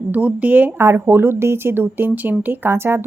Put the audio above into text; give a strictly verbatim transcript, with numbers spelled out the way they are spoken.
দুধ দিয়ে আর হলুদ দিয়েছি দু তিন চিমটি কাঁচা।